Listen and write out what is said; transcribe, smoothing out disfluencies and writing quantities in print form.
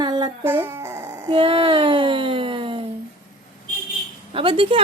আহ্লাদ করে। হ্যাঁ। আবার দেখি।